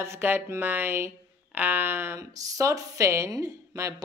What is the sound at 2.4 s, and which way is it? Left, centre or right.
Speech, right.